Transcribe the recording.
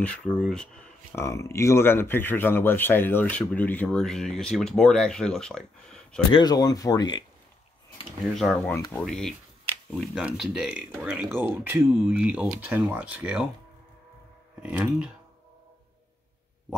Screws. You can look on the pictures on the website at other Super Duty conversions and you can see what the board actually looks like. So here's a 148. Here's our 148 we've done today. We're going to go to the old 10 watt scale and